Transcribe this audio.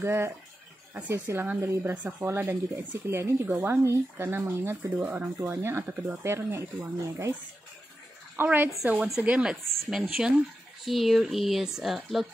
Hasil silangan dari Brassavola dan juga Encyclia ini juga wangi karena mengingat kedua orang tuanya atau kedua parentnya itu wangi ya guys. Alright, so once again let's mention here is.